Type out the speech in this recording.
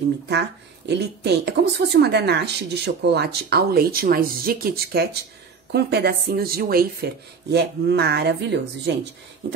Tá? Ele tem, é como se fosse uma ganache de chocolate ao leite, mas de Kit Kat, com pedacinhos de wafer. E é maravilhoso, gente. Então,